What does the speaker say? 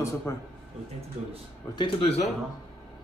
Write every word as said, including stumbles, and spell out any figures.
Seu pai? oitenta e dois. oitenta e dois anos? Uhum.